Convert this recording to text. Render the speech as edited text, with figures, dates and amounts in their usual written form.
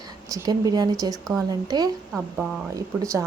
Chicken biryani చేసుకోవాలంటే అబ్బా ఇప్పుడు.